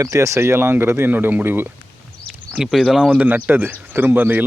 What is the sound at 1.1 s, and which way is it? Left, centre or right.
Speech, right.